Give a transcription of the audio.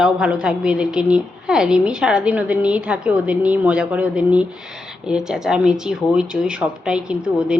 ভালো থাকবে এদেরকে নিয়ে। হ্যাঁ, রিমি সারাদিন ওদের নিয়েই থাকে, ওদের নিয়েই মজা করে, ওদের নিয়ে চেঁচামেচি হইচই সবটাই কিন্তু ওদের।